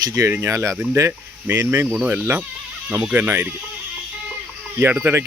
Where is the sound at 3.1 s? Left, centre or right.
Right.